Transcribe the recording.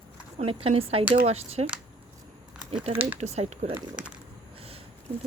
অনেকখানি সাইডেও আসছে, এটারও একটু সাইড করে দিব। কিন্তু।